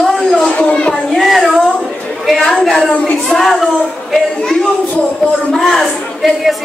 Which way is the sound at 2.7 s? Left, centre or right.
Centre.